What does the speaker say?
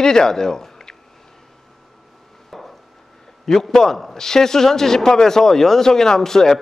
1이 돼야 돼요. 6번 실수 전체 집합에서 연속인 함수.